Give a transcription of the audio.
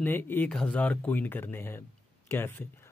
ने 1000 कोइन करने हैं। कैसे?